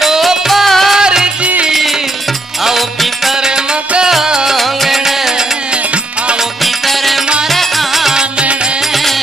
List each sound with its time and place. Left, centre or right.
0.5 s music: centre
0.9 s music: right
1.7 s music: centre
4.1 s music: centre
6.6 s music: centre